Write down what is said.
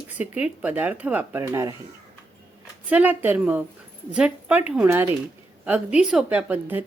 Secret पदार्थ वापरणार आहे. चला तर मग झटपट होणारे अगदी सोप्या पद्धती.